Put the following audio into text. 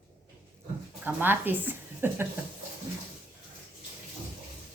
Kamatis.